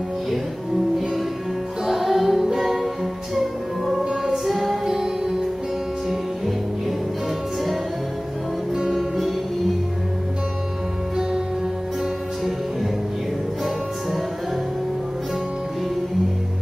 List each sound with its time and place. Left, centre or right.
1.9 s music: centre
4.0 s music: centre
4.5 s music: centre
4.8 s music: centre
8.7 s music: centre